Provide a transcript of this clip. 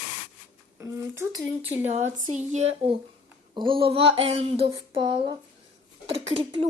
Тут вентиляція є. О, голова Ендо впала. Прикріплю.